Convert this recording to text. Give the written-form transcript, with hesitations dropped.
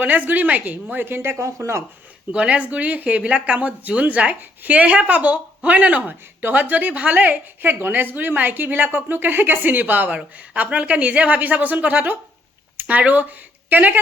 গণেশগুৰি মাইকী, মই এইখিনিতে কওঁ শুনক, গণেশগুৰি সেইবিলাক কামত যোন যায় সেয়েহে পাব, হয়নে নহয়? তহঁত যদি ভালেই, সেই গণেশগুৰি মাইকীবিলাককনো কেনেকৈ চিনি পাৱ বাৰু? আপোনালোকে নিজে ভাবি চাবচোন কথাটো। আৰু কেনেকৈ।